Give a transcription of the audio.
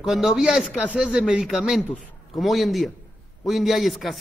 Cuando había escasez de medicamentos, como hoy en día. Hoy en día hay escasez.